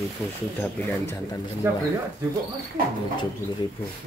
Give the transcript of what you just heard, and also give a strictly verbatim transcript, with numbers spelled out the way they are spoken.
Sudah pilihan jantan semua. tujuh puluh ribu.